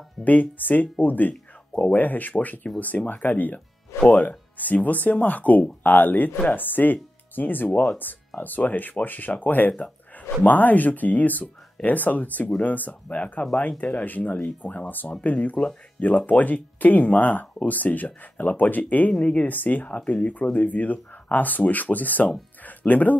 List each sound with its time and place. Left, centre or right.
0.2 s speech: left
1.7 s speech: left
2.0 s speech: left
14.0 s speech: left
22.6 s music: left